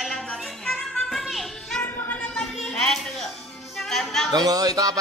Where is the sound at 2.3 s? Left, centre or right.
Centre.